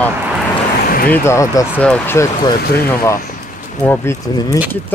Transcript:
Video da se očekuje prinova u obitelji Mikita.